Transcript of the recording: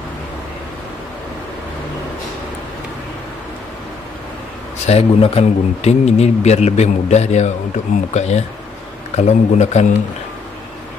Saya gunakan gunting ini biar lebih mudah dia untuk membukanya. Kalau menggunakan